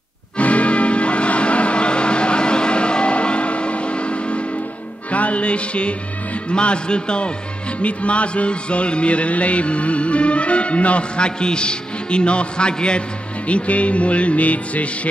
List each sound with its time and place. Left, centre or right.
0.4 s music: left